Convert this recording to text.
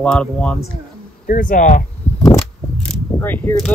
A lot of the ones. Here's right here.